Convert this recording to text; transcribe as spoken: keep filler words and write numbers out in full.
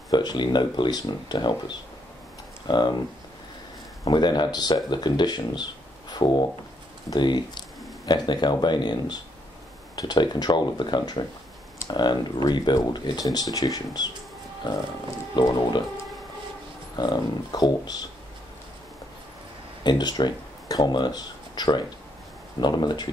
Virtually no policemen to help us. Um, and we then had to set the conditions for the ethnic Albanians to take control of the country and rebuild its institutions, uh, law and order, um, courts, industry, commerce, trade. Not a military.